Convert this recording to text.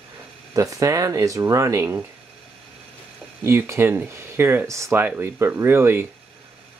The fan is running. You can hear it slightly, but really